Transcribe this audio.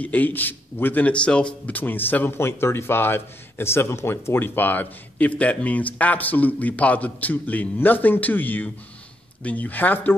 PH within itself between 7.35 and 7.45. If that means absolutely, positively nothing to you, then you have to